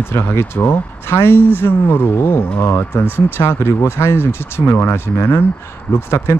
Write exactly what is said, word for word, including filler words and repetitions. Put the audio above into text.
들어가겠죠. 사 인승으로 어떤 승차 그리고 사 인승 취침을 원하시면은 루프탑 텐트.